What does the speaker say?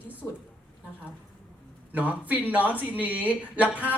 ที่สุดนะครับ เนาะฟินเนาะซีนนี้และภาพ